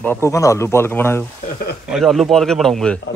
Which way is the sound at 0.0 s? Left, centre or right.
Centre.